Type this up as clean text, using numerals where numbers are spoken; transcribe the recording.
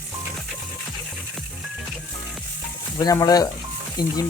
അപ്പോൾ നമ്മൾ ഇഞ്ചിയും.